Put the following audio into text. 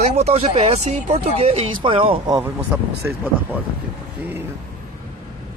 Tem que botar o GPS em português, em espanhol. Ó, vou mostrar pra vocês Badajoz aqui um pouquinho.